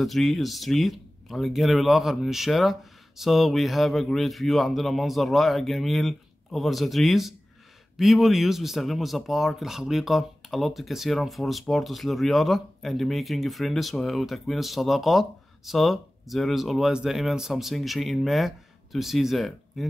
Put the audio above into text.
The tree street، على الجانب الآخر من الشارع. So we have a great view، عندنا منظر رائع جميل over the trees. People use، بيستخدموا the park، الحديقة، a lot، كثيرا، for sports، للرياضة، and making friends، وتكوين الصداقات. So there is always، دائما، something، شيء ما، to see there.